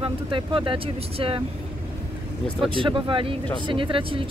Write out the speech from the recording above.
Wam tutaj podać, gdybyście Nie stracili czasu. potrzebowali, gdybyście nie tracili.